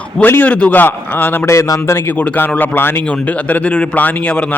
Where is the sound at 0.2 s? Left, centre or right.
Left.